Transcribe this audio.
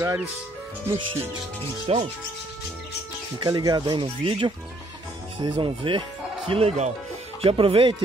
Lugares no Chile. Então, fica ligado aí no vídeo, vocês vão ver que legal. Já aproveita.